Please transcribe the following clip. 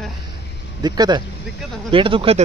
दिक्कत है, पेट दुख है।